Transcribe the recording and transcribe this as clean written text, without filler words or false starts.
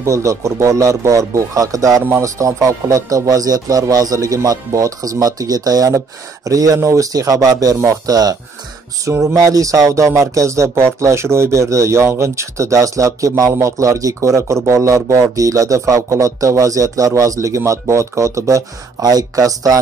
Bo'ldi. Qurbonlar bor. Bu haqida Armaniston Favqulodda vaziyatlar vazirligi matbuot xizmatiga tayanib RIA Novosti xabar bermoqda. Surmali savdo markazida portlash ro'y berdi. Yong'in chiqdi. Dastlabki ma'lumotlarga ko'ra qurbonlar bor, deyiladi Favqulodda vaziyatlar vazirligi matbuot kotibi Ayk.